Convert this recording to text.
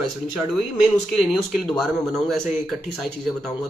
Wrestling start हुई। Main उसके लिए नहीं, उसके लिए दोबारा मैं बनाऊंगा, ऐसे इकट्ठी सारी चीजें बताऊंगा।